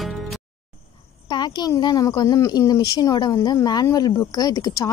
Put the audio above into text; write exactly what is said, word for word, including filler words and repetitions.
பேக்கிங்கில் நமக்கு வந்து இந்த மிஷினோட வந்து மேனுவல் புக்கு, இதுக்கு சார்ஜ்.